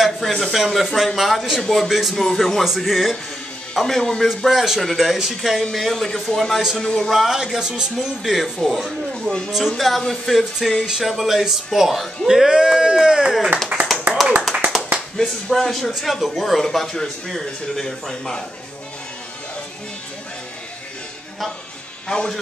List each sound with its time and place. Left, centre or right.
0.0 s speech: centre
3.7 s speech: centre
4.5 s speech: centre
7.1 s speech: centre
13.7 s clapping: right
14.5 s clapping: right
15.1 s speech: centre
22.0 s a man's voice: centre